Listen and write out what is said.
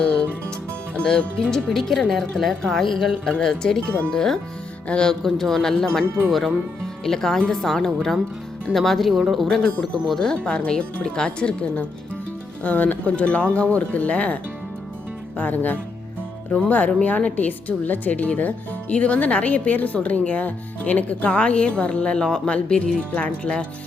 அந்த பிஞ்சு பிடிக்கிற நேரத்தில் காய்கள் அந்த செடிக்கு வந்து கொஞ்சம் நல்ல மண்புழு உரம் இல்லை காய்ந்த சாண உரம் இந்த மாதிரி உரங்கள் கொடுக்கும்போது பாருங்கள் எப்படி காய்ச்சிருக்குன்னு. கொஞ்சம் லாங்காகவும் இருக்குல்ல பாருங்கள். ரொம்ப அருமையான டேஸ்ட்டு உள்ள செடி இது. இது வந்து நிறைய பேர் சொல்கிறீங்க எனக்கு காயே வரல மல்பெரி பிளான்ட்டில்.